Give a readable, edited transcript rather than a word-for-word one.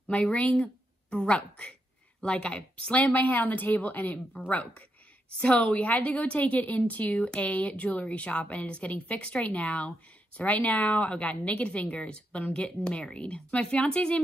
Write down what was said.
My ring broke. Like I slammed my hand on the table and it broke. So we had to go take it into a jewelry shop and it is getting fixed right now. So right now I've got naked fingers, but I'm getting married. My fiance's name